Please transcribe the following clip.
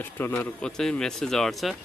स्टोनहरूको चाहिँ मेसेज अट्छ।